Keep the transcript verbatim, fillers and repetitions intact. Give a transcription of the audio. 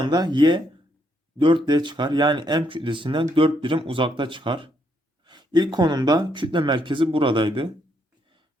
Anda Y dört D çıkar. Yani M kütlesinden dört birim uzakta çıkar. İlk konumda kütle merkezi buradaydı.